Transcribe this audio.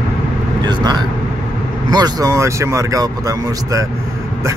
Не знаю. Может, он вообще моргал, потому что